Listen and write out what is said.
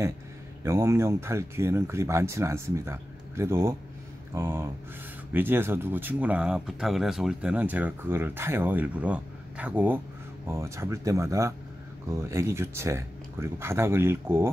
영업용 탈 기회는 그리 많지는 않습니다. 그래도 외지에서 누구 친구나 부탁을 해서 올 때는 제가 그거를 타요. 일부러 타고 잡을 때마다 그 에기 교체 그리고 바닥을 읽고.